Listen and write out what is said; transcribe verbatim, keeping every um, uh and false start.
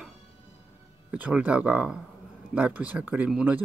졸다가 라이프 사이클이 무너져.